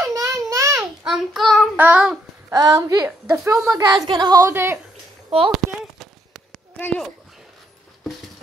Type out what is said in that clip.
Come. The filmer guy's gonna hold it. Okay. Can you?